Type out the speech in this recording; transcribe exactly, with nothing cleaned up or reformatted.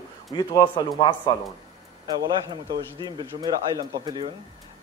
ويتواصلوا مع الصالون؟ آه، والله إحنا متواجدين بالجميرة Island Pavilion.